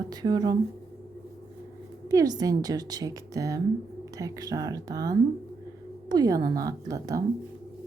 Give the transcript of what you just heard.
Batıyorum. Bir zincir çektim. Tekrardan bu yanına atladım.